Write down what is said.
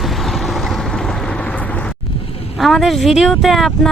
আমাদের ভিডিওতে আপনার।